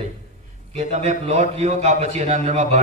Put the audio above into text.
કે તમે પ્લોટ લ્યો કા પછી એના અંદરમાં.